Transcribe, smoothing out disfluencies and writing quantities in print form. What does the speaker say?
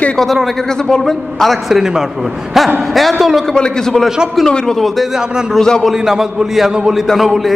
এই কথাটা অনেকের কাছে বলবেন, আর এক শ্রেণীর মানুষ পাবেন। হ্যাঁ, এত লোকে বলে কিছু বলে, সব কি নবীর মতো বলতে, এই যে আমরা রোজা বলি, নামাজ বলি, এন বলি তেন বলি।